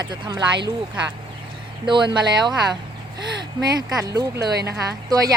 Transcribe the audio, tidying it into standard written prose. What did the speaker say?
จะทำร้ายลูกค่ะ โดนมาแล้วค่ะ แม่กัดลูกเลยนะคะ ตัวใหญ่